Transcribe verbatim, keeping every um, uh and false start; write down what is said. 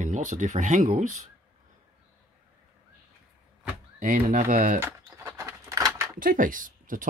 In lots of different angles. And another T-piece to tie.